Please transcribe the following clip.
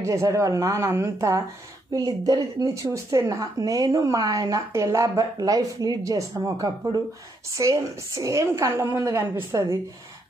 చేశాడు వాళ్ళ నాన్న అంతా. వీళ్ళిద్దరిని చూస్తే నేను మా ఆయన ఎలా లైఫ్ లీడ్ చేస్తామో ఒకప్పుడు సేమ్ సేమ్ కళ్ళ ముందు కనిపిస్తుంది.